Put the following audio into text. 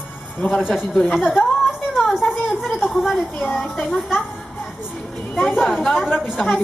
今から写真撮ります。どうしても写真写ると困るっていう人いますか？大丈夫ですか？なんとなく下向いて。